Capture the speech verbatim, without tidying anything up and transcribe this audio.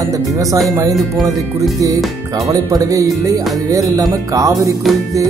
அந்த விவசாயம் அழிந்து போனதை குறித்து கவலைப்படவே இல்லை. அது வேறு இல்லாமல் காவிரி குறித்து.